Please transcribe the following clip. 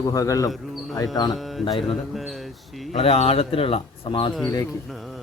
ഗുഹകളിലും ആയിട്ടാണ് ഉണ്ടായിരുന്നത്. വളരെ ആഴത്തിലുള്ള സമാധിയിലേക്ക്.